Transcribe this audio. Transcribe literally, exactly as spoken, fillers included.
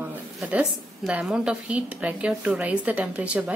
That is the amount of heat required to raise the temperature by.